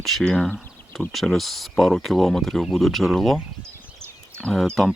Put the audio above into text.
Чи тут через пару кілометрів буде джерело. Там.